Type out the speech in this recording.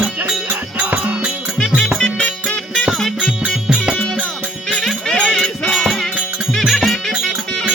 செல்லடா. ஏய் ஈசா.